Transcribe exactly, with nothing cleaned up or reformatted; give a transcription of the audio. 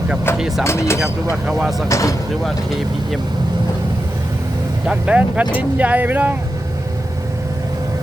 กับ เค สาม วี ครับ หรือว่าคาวาซากิหรือว่า เค พี เอ็ม จากแดนแผ่นดินใหญ่พี่น้อง